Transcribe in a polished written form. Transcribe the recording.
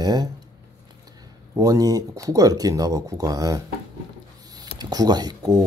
원이 구가 이렇게 있나봐. 구가 있고.